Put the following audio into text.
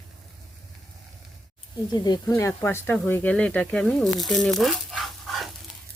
এই যে দেখুন, এক পাশটা হয়ে গেলে এটাকে আমি উল্টে নেব।